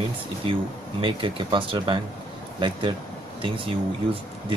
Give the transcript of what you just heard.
Means if you make a capacitor bank like that things, you use this.